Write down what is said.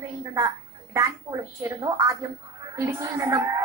നിന്ന് ഡാനി പോളും ചേരുന്നു. ആദ്യം ഇടുക്കിയിൽ നിന്നും.